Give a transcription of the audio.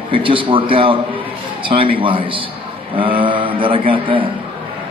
It just worked out timing-wise that I got that.